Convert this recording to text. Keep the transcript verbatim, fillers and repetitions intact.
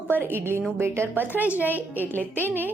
ઉપર ઈડલીનું બેટર પથરાઈ જાય એટલે તેને.